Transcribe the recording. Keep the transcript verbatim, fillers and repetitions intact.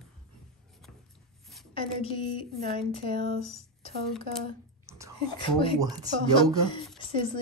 Energy, Ninetales, Toga. Oh, what? Yoga? Sizzling.